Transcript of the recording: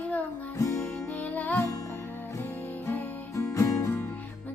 တော့ငါနေနေလိုက်ပါတယ်။